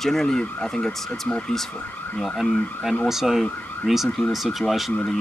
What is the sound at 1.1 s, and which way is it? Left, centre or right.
Speech, left.